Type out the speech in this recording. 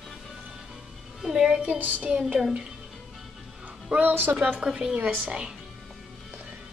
American Standard. Royal Drive Company USA.